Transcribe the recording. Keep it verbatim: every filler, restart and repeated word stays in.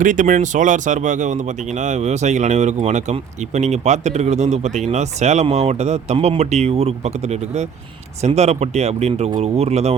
Agri தமிழன் solar சார்பாக வந்து பார்த்திங்கன்னா விவசாயிகள் அனைவருக்கும் வணக்கம். இப்போ நீங்கள் பார்த்துட்டு இருக்கிறது வந்து பார்த்திங்கன்னா சேலம் மாவட்டத்தை தம்பம்பட்டி ஊருக்கு பக்கத்தில் இருக்கிற செந்தாரப்பட்டி அப்படின்ற ஒரு ஊரில் தான்.